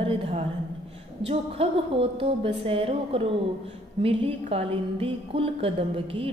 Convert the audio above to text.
धारन। जो खग हो तो बसेरो करो, मिली कालिंदी कुल कदम्ब की।